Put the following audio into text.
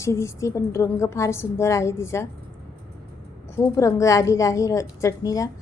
अशी दिसते, पण रंग फार सुंदर आहे तिचा. खूप रंग आलेला आहे चटणीला.